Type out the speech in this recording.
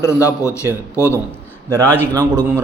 இருந்தால் போச்சு போதும், இந்த ராஜிக்கெலாம் கொடுக்கணுங்கிற.